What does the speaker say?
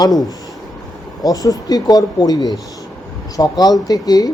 মানুষ, অস্বস্তিকর পরিবেশ। সকাল থেকেই।